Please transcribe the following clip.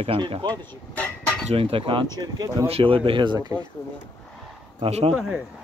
کە joint ەکان بەم شێوەی بەهێزەکەی. باشە.